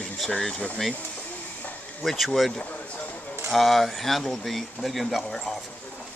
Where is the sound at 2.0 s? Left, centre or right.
Centre.